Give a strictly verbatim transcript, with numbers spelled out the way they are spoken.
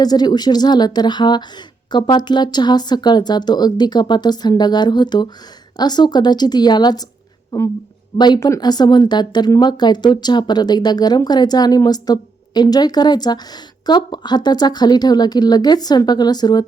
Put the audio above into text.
जरी उशीर झाला तर हा कपातला चहा सकाळचा तो अगदी कपातच थंडगार होतो. असो, कदाचित यालाच बाई पण असं म्हणतात. तर मग काय, तो चहा परत एकदा गरम करायचा आणि मस्त एन्जॉय करायचा. कप हाताचा खाली ठेवला की लगेच स्वयंपाकाला सुरुवात.